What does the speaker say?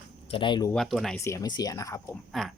จะได้รู้ว่าตัวไหนเสียไม่เสียนะครับผม